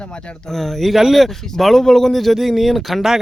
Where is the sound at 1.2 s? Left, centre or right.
Centre.